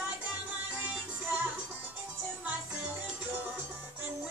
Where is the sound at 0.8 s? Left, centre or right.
Right.